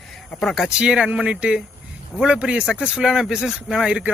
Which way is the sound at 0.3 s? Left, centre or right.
Centre.